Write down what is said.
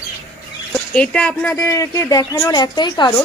এটা আপনাদেরকে দেখানোর একটাই কারণ।